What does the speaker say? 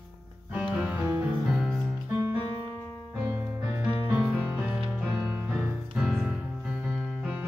(no speech)